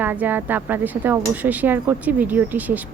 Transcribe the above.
যা যা তা আপনাদের সাথে অবশ্যই শেয়ার করছি। ভিডিওটি শেষ।